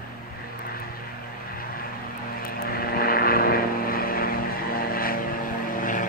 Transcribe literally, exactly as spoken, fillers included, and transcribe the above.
(no speech)